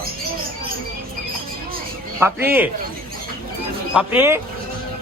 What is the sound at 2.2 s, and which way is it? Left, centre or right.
Speech, centre.